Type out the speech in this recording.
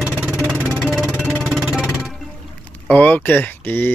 Oke.